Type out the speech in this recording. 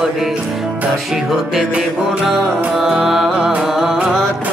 দাসী হতে দেব না।